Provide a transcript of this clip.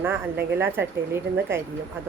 അല്ലെങ്കിൽ ആ ചട്ടിയിലിരുന്ന് കരിയും.